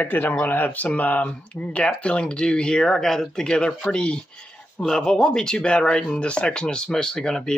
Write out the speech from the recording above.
I'm going to have some gap filling to do here. I got it together pretty level. Won't be too bad right in this section. It's mostly going to be